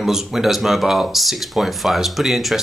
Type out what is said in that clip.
Windows Mobile 6.5. It's pretty interesting.